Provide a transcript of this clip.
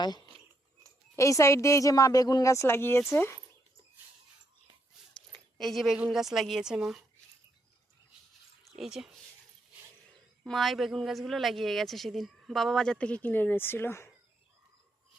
এই সাইড দিয়ে এই যে মা বেগুন গাছ লাগিয়েছে, এই যে বেগুন গাছ লাগিয়েছে মা, এই যে মা এই বেগুন গাছগুলো লাগিয়ে গেছে সেদিন, বাবা বাজার থেকে কিনে এনেছিল।